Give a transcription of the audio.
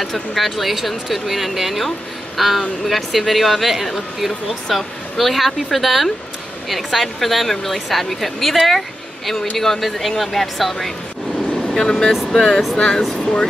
So congratulations to Edwina and Daniel. We got to see a video of it and it looked beautiful. So really happy for them and excited for them, and really sad we couldn't be there. And when we do go and visit England, we have to celebrate. Gonna miss this, that is for